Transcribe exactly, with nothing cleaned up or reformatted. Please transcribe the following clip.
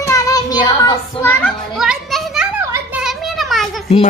هنا همينة مال صورة، وعندنا هنا وعندنا همينة مال.